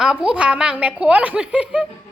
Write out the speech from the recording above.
เอาภูผามั่งแมคโครละ